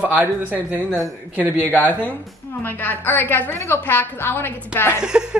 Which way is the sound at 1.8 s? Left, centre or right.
Left.